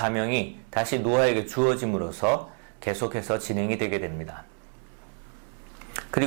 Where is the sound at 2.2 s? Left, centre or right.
Centre.